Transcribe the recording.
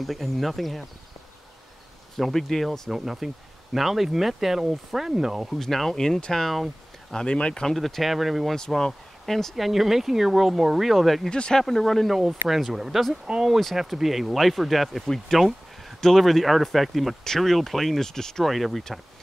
And nothing happened. It's no big deal. It's no nothing. Now they've met that old friend, though, who's now in town. They might come to the tavern every once in a while. And you're making your world more real that you just happen to run into old friends or whatever. It doesn't always have to be a life or death. If we don't deliver the artifact, the material plane is destroyed every time.